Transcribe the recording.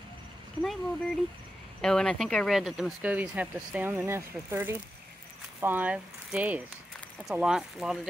Good night, little birdie. Oh, and I think I read that the Muscovies have to stay on the nest for 35 days. That's a lot of days.